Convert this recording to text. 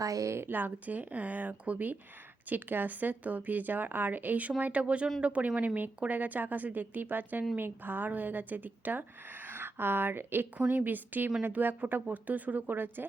গায়ে লাগছে, খুবই ছিটকে আসছে, তো ভিজে যাওয়ার। আর এই সময়টা প্রচণ্ড পরিমাণে মেঘ করে গেছে আকাশে, দেখতেই পাচ্ছেন মেঘ ভার হয়ে গেছে দিকটা। আর এক্ষুনি বৃষ্টি মানে দু এক ফোঁটা পড়তেও শুরু করেছে।